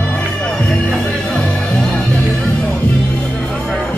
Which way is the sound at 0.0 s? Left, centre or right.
Centre.